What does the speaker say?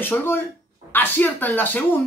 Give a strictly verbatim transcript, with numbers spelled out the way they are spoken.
Hizo el gol, acierta en la segunda.